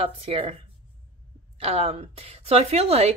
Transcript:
Cups here. So I feel like